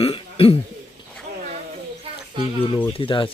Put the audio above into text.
พี่ยูโรธิดา